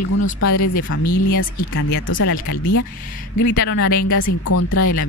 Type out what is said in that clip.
Algunos padres de familias y candidatos a la alcaldía gritaron arengas en contra de la